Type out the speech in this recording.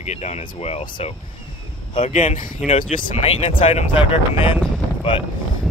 Get done as well. So again, you know, it's just some maintenance items I'd recommend, but